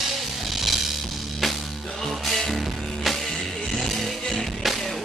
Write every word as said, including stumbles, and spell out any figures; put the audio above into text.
No, yeah, yeah, yeah, yeah.